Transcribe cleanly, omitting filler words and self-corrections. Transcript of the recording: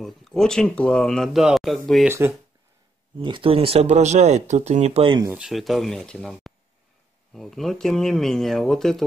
Вот. Очень плавно, да, как бы если никто не соображает, то ты не поймет, что это вмятина. Вот. Но тем не менее, вот эту.